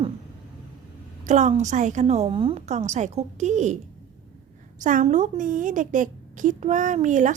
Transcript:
กล่องใส่ขนม กล่องใส่คุกกี้ 3 รูปนี้เด็กๆคิดว่ามีลัก